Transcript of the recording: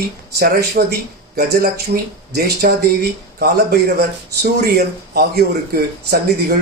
சரஸ்வதி, கஜலட்சுமி, ஜேஷ்டாதேவி, காலபைரவர், சூரியன் ஆகியோருக்கு சந்நிதிகள்.